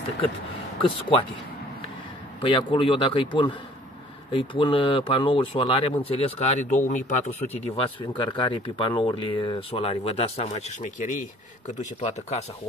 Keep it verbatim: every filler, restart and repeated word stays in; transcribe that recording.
Cât, cât scoate? Păi acolo eu dacă îi pun, îi pun panouri solare, am înțeles că are două mii patru sute de wați încărcare pe panourile solare. Vă dați seama ce șmecherie, că duce toată casa.